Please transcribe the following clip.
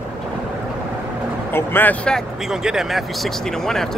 Oh, matter of fact, we're going to get that Matthew 16:1 after.